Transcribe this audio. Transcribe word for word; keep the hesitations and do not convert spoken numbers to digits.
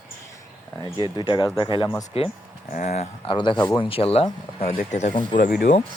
যে দুইটা গাছ দেখাইলাম আজকে, আরও দেখাবো ইনশাল্লাহ, আপনারা দেখতে থাকুন পুরো ভিডিও।